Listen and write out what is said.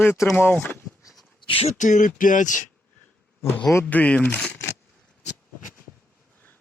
Витримав 4-5 годин.